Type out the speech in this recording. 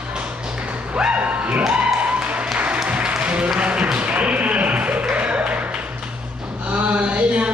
Yep. 8.5. 8.5.